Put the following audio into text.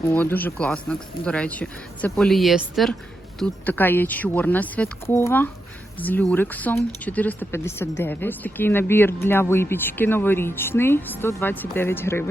О, дуже класно, до речі. Це полієстер. Тут така є чорна святкова з люрексом 459. Ось такий набір для випічки новорічний 129 гривень.